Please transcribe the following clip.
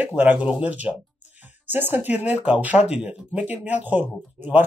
Լրագրողներ ջան։ Սենց խնդիրներ կա, ուշադիր եղեք։ Մեկ էլ մի հատ խորհուրդ։